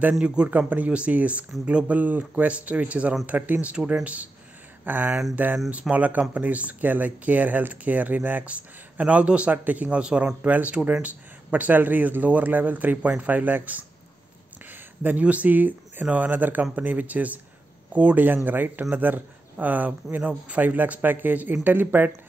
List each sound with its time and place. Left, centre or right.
0.2 s speech: centre